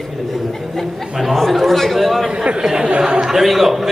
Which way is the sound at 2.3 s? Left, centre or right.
Right.